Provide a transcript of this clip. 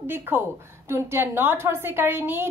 দিখৌ, দন্তীয়া ন হৰ্ষিকাৰী নি।